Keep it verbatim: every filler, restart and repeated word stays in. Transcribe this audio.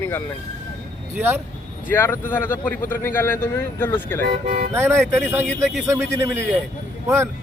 निघाला नाही. जी R G R रद्द झाल्याचा परिपत्रक निघाला नाही, तुम्ही जल्लोष केलाय. नाही नाही त्यांनी सांगितलं की समितीने मिळाली आहे, पण.